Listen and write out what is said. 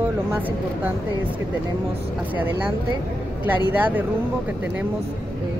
Lo más importante es que tenemos hacia adelante claridad de rumbo, que tenemos